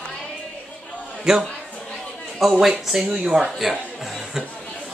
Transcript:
Go. Oh, wait, say who you are. Yeah.